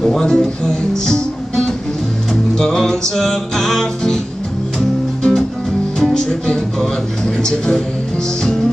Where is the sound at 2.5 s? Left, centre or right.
Centre.